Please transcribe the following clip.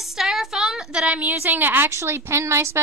Styrofoam that I'm using to actually pin my